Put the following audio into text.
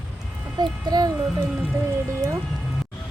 അപ്പോൾ ഇത്രയേ ഉള്ളൂ കേട്ടോ ഇന്നത്തെ വീഡിയോ.